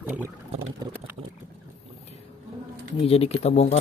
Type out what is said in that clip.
Ini jadi kita bongkar.